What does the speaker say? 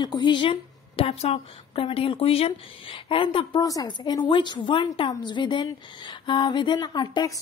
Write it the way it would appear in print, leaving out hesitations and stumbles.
Cohesion, types of grammatical cohesion, and the process in which one terms within a text.